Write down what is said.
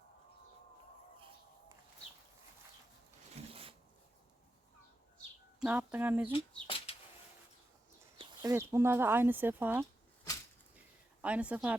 Ne yaptın anneciğim? Evet, bunlar da aynı sefa. Aynı sefa.